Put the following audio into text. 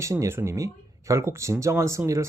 예수님이 결국 진정한 승리를.